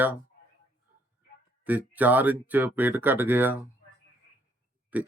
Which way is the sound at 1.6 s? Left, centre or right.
Centre.